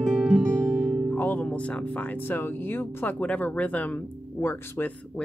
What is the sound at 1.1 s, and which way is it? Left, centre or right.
Music, left.